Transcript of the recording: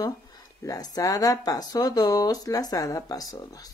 Lazada, paso 2, lazada, paso 2.